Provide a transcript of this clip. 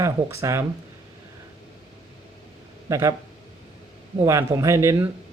563 นะครับ เมื่อวานผมให้เน้น